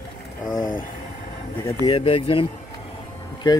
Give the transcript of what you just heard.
They got the airbags in them. Okay,